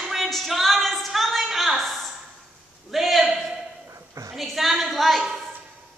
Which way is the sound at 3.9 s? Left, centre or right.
Right.